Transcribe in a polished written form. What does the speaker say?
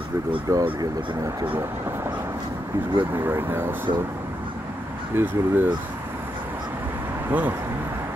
Big old dog here looking after, but he's with me right now, so it is what it is. Oh.